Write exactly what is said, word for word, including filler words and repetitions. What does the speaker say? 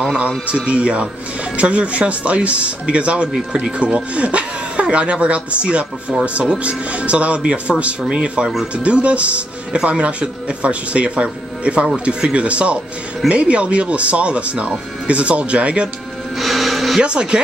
Onto the uh, treasure chest ice, because that would be pretty cool. I never got to see that before, so whoops. So that would be a first for me if I were to do this. If I mean, I should, if I should say, if I if I were to figure this out. Maybe I'll be able to saw this now, because it's all jagged. Yes, I can!